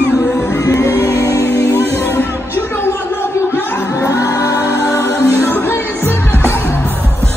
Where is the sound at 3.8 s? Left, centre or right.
Left.